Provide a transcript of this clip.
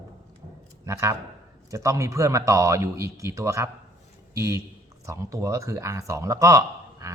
นะครับ จะต้องมีเพื่อนมาต่ออยู่อีกกี่ตัวครับ อีก 2 ตัวก็คือ R2 แล้วก็